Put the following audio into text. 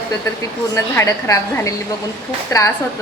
तर ती पूर्ण झाडं खराब झालेली बघून खूप त्रास होतो.